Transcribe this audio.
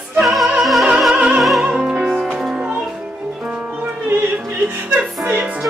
Love me or leave me, that seems to